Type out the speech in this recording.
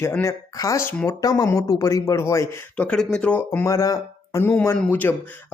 અને ખાસ મોટામાં મોટું પરિબળ હોય તો ખેડૂત મિત્રો, અમારા અનુમાન મુજબ.